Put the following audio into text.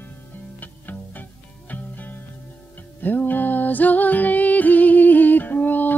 There was a lady from